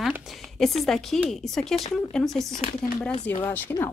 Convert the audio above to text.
Esses daqui, isso aqui acho que não, eu não sei se isso aqui tem no Brasil, eu acho que não.